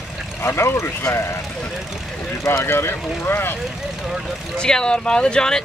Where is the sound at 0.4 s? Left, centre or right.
Left.